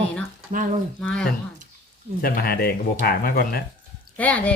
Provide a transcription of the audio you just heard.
เนาะ มาเลย มาแล้ว ฉันมาหาแดงกับโบผางมาก่อนนะ แท้แด